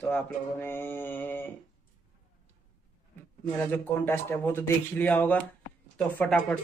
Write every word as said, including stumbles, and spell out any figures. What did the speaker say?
तो आप लोगों ने मेरा जो कॉन्टेस्ट है वो तो देख ही लिया होगा। तो फटाफट।